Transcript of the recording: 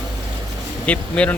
Deep maroon.